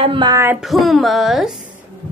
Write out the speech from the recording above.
My Pumas.